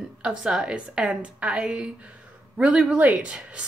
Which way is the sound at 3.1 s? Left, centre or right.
Centre.